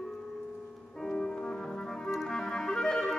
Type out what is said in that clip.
(no speech)